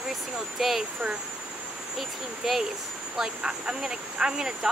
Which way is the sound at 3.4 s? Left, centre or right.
Centre.